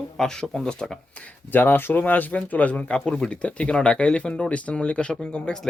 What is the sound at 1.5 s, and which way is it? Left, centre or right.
Speech, left.